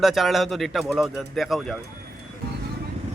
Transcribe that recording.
চালালে হয়তো ডেটটা বলাও দেখাও যাবে।